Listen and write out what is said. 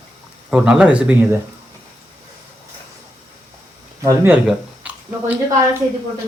ஒரு நல்ல ரெசிபிங்க இது, அருமையாக இருக்கு. இன்னும் கொஞ்சம் காரம் சேர்த்து போட்டு.